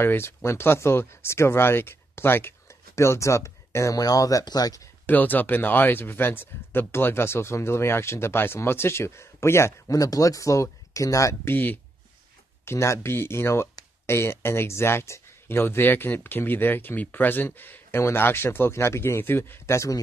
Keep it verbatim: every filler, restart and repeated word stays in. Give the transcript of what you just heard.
Arteries, when plethosclerotic plaque builds up, and then when all that plaque builds up in the arteries, it prevents the blood vessels from delivering oxygen to the body muscle tissue. But yeah, when the blood flow cannot be, cannot be, you know, a, an exact, you know, there can, can be there, can be present, and when the oxygen flow cannot be getting through, that's when you